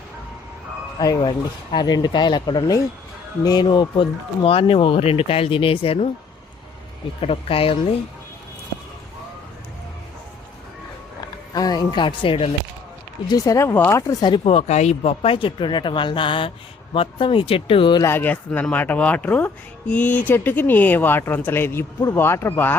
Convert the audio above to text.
అయ్యండి, ఆ రెండు కాయలు అక్కడ ఉన్నాయి. నేను మార్నింగ్ ఒక రెండు కాయలు తినేసాను. ఇక్కడ ఒక కాయ ఉంది, ఇంకా అటు సైడ్ ఉన్నాయి. ఇది చూసారా, వాటర్ సరిపోక ఈ బొప్పాయి చెట్టు ఉండటం వలన మొత్తం ఈ చెట్టు లాగేస్తుంది అనమాట వాటరు. ఈ చెట్టుకి నీ వాటర్ ఉంచలేదు. ఇప్పుడు వాటర్ బాగా.